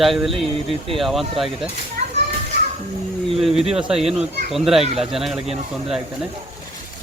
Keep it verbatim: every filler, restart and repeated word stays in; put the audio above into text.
ಜಾಗದಲ್ಲಿ ಈ ರೀತಿ ಅವಾಂತರ ಆಗಿದೆ. ಈ ವಿಧಿವಶ ಏನು ತೊಂದರೆ ಆಗಿಲ್ಲ, ಜನಗಳಿಗೇನು ತೊಂದರೆ ಆಗ್ತಾನೆ.